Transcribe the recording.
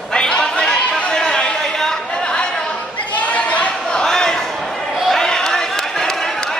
はい、一発目、一発目だよ、いいよいいよ。はい、はい。